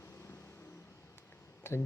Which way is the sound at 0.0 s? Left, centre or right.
Left.